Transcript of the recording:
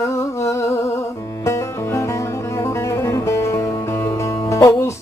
Oğuz.